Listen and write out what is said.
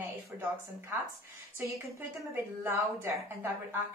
Made for dogs and cats. So you can put them a bit louder and that would